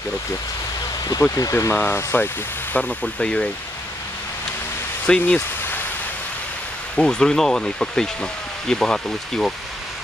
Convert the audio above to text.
Роки. Уточнюйте на сайті tarnopol.ua. Цей міст був зруйнований фактично, є багато листівок.